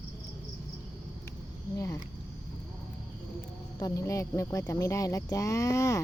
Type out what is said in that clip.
เนี่ยค่ะ ตอนนี้แรกนึกว่าจะไม่ได้แล้วจ้า